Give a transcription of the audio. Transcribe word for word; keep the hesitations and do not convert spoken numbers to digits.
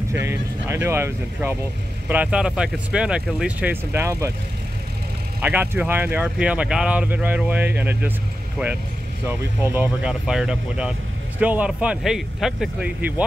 Changed. I knew I was in trouble, but I thought if I could spin, I could at least chase him down, but I got too high on the R P M. I got out of it right away, and it just quit. So we pulled over, got it fired up, went down. Still a lot of fun. Hey, technically he won.